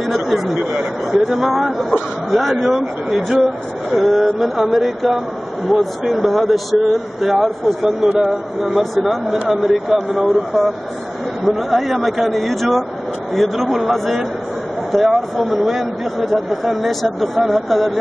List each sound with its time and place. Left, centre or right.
0.0 s a sound: centre
0.6 s speech: right
1.2 s speech: centre